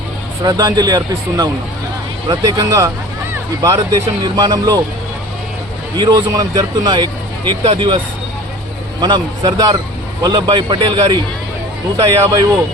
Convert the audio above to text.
శ్రద్ధాంజలి అర్పిస్తున్నా ఉన్నాం. ప్రత్యేకంగా ఈ భారతదేశం నిర్మాణంలో ఈరోజు మనం జరుపుతున్న ఏక్తా దివస్ మనం సర్దార్ వల్లభాయ్ పటేల్ గారి 150వ.